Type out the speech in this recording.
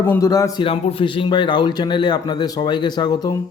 বন্ধুরা, Serampore fishing by Rahul চ্যানেলে আপনাদের সবাইকে স্বাগতম।